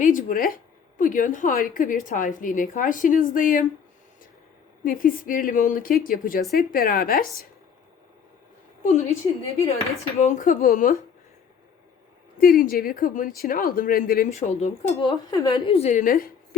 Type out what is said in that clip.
Mecbure bugün harika bir tarifle yine karşınızdayım. Nefis bir limonlu kek yapacağız hep beraber. Bunun için de bir adet limon kabuğumu derince bir kabımın içine aldım. Rendelemiş olduğum kabuğu hemen üzerine.